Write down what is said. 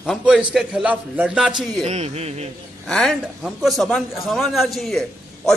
हमको इसके खिलाफ लड़ना चाहिए एंड हमको समझना चाहिए। और।